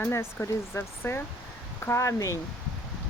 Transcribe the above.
Мене, скоріш за все, камінь.